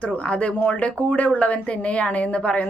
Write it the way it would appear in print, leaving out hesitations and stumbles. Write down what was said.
അത് മോളുടെ കൂടെ ഉള്ളവൻ തന്നെയാണ് എന്ന് പറയുന്നു.